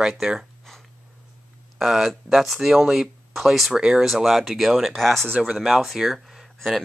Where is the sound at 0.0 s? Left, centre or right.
Centre.